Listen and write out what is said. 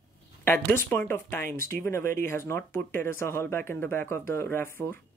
At this point of time, Steven Avery has not put Teresa Halbach in the back of the RAV4.